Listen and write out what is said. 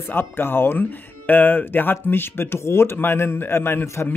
Abgehauen. Der hat mich bedroht, meinen Familien.